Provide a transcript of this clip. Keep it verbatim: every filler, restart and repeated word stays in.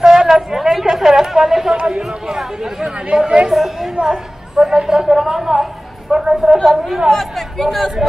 Todas las violencias a las cuales somos víctimas, por nuestras niñas, por nuestras hermanas, por nuestras amigas, por nuestras